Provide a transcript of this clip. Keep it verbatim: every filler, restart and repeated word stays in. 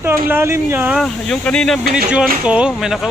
Ito ang lalim niya. Yung kaninang binidyohan ko, may naka